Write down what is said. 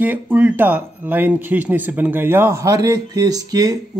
के उल्टा लाइन खींचने से बन गया, या हर एक फेस के।